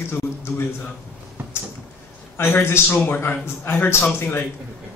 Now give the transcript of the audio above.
To do with, I heard this rumor, or I heard something like,